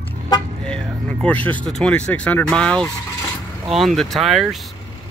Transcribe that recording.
Yeah, and of course just the 2,600 miles on the tires.